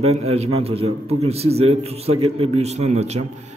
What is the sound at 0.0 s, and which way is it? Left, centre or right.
A man's voice, right.